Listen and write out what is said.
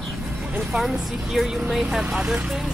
In pharmacy here you may have other things.